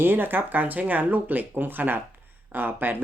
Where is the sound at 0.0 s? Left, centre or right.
Right.